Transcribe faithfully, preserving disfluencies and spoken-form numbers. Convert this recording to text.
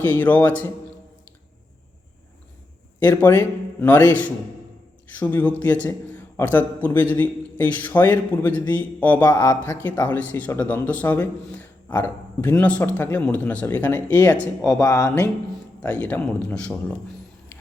এই র আছে। এরপরে নরেশু, সুবিভক্তি আছে, অর্থাৎ পূর্বে যদি এই শয়ের পূর্বে যদি অ বা আ থাকে তাহলে সেই স্বরটা দন্তস্ব হবে, আর ভিন্ন স্বর থাকলে মূর্ধন্য হবে। এখানে এ আছে, অ বা আ নেই, তাই এটা মূর্ধন্য স হলো।